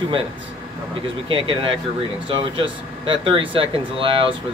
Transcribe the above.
2 minutes because we can't get an accurate reading. So it just, that 30 seconds allows for